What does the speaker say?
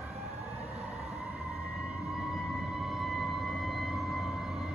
(no speech)